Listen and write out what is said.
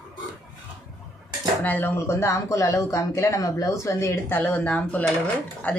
இப்போ நான் இதில் உங்களுக்கு வந்து ஆம்கோல் அளவு காமிக்கல. நம்ம ப்ளவுஸ் வந்து எடுத்த அளவு அந்த ஆம்கோல் அளவு அது.